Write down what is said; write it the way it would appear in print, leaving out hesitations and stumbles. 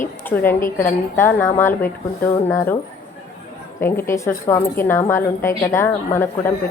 చూడండి, ఇక్కడంతా నామాలు పెట్టుకుంటూ ఉన్నారు. వెంకటేశ్వర స్వామికి నామాలు ఉంటాయి కదా, మనకు కూడా.